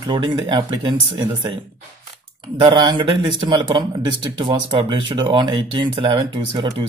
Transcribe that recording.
Including the applicants in the same. The ranked list Malappuram district was published on 18/11/2020.